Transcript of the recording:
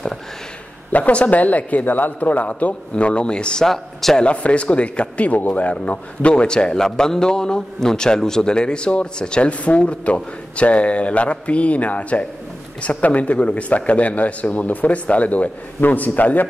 La cosa bella è che dall'altro lato, non l'ho messa, c'è l'affresco del cattivo governo, dove c'è l'abbandono, non c'è l'uso delle risorse, c'è il furto, c'è la rapina, c'è esattamente quello che sta accadendo adesso nel mondo forestale, dove non si taglia.